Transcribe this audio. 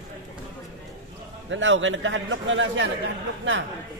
Tanaw kay nagkahadlok na na siya, nagkahadlok na.